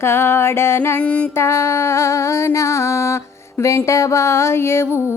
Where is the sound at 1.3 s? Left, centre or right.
Left.